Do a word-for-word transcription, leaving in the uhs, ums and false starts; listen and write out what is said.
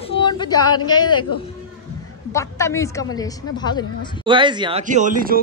Phone पे ध्यान गया, ये देखो बदतमीज कमलेश, मैं भाग रही हूँ। गाइस यहाँ की होली जो।